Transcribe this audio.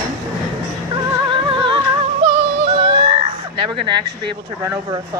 Now we're going to actually be able to run over a phone.